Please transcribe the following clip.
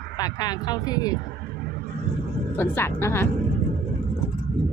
ปากทางเข้าที่ สวนสัตว์นะคะ